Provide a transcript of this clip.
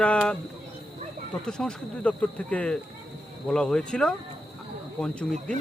তথ্য সংস্কৃতি দপ্তর থেকে বলা হয়েছিল পঞ্চমীর দিন।